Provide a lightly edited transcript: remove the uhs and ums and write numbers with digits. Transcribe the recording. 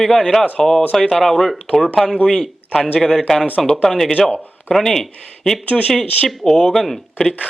아니라 서서히 달아오를 돌판구이 단지가 될 가능성 높다는 얘기죠. 그러니 입주 시 15억은 그리